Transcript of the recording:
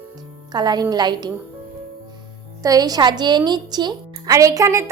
Colouring lighting. তো এই সাজিয়ে নিচ্ছি। আর এখানে।